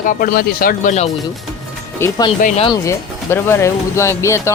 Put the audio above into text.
કાપડમાંથી shirt બનાવું છું. ઇરફાનભાઈ નામ છે, બરાબર. એવું બધું અહીં બે ત્રણ.